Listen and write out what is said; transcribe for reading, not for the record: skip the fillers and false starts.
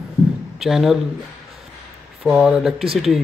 Channel for electricity.